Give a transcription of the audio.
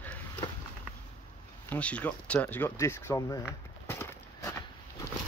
Well, she's got discs on there.